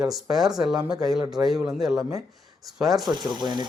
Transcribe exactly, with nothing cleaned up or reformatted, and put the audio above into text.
Sparse எல்லாமே கையில், டிரைவ்லேருந்து எல்லாமே ஸ்பேர்ஸ் வச்சுருப்போம் எனி.